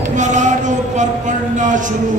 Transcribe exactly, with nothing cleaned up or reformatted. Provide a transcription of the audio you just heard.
हुक्मरानों पर पड़ना शुरू।